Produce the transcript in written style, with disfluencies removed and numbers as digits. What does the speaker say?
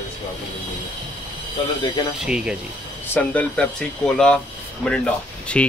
इसमें आपको मिल जाएगी। कलर देखे ना। ठीक है जी। संदल, पेप्सी कोला, मरिंडा। ठीक।